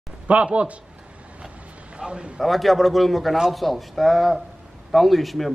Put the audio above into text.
Pá, podes. Estava aqui à procura do meu canal, pessoal. Está um lixo mesmo.